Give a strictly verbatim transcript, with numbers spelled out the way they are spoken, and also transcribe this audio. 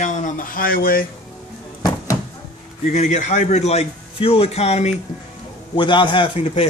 Gallon on the highway. You're gonna get hybrid-like fuel economy without having to pay.